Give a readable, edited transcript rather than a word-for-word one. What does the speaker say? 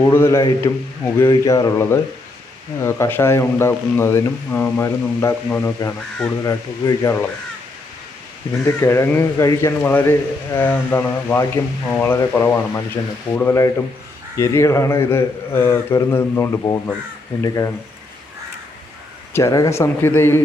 കൂടുതലായിട്ടും ഉപയോഗിക്കാറുള്ളത് കഷായം ഉണ്ടാക്കുന്നതിനും മരുന്നുണ്ടാക്കുന്നതിനൊക്കെയാണ് കൂടുതലായിട്ട് ഉപയോഗിക്കാറുള്ളത്. ഇതിൻ്റെ കിഴങ്ങ് കഴിക്കാൻ വളരെ എന്താണ് ഭാഗ്യം വളരെ കുറവാണ് മനുഷ്യന്. കൂടുതലായിട്ടും എലികളാണ് ഇത് തുരന്ന് തിന്നുകൊണ്ട് പോകുന്നത് ഇതിൻ്റെ കിഴങ്ങ്. ചരകസംഹിതയിൽ.